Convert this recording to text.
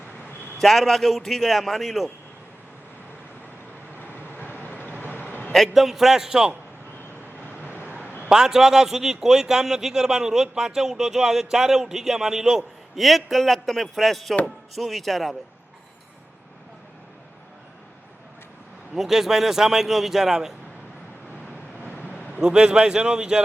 4 વાગે ઉઠી ગયા માની લો, એકદમ ફ્રેશ છો, 5 વાગ્યા સુધી કોઈ કામ નથી કરવાનું. રોજ 5 ઉઠો છો, આજે 4 ઉઠી ગયા માની લો, 1 કલાક તમે ફ્રેશ છો, શું વિચાર આવે? મુકેશભાઈને સામાયિકનો વિચાર આવે, રૂપેશભાઈ શેનો વિચાર?